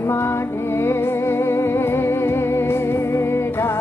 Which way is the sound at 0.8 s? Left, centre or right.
Left.